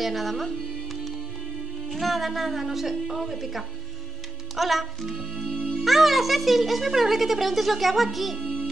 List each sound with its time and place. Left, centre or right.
0.0 s speech: centre
1.9 s speech: centre
5.6 s music: centre
5.9 s speech: centre